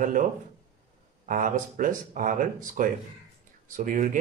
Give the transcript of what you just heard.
Of RS plus RL square. So we will get